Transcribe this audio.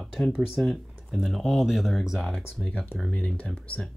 10%, and then all the other exotics make up the remaining 10%.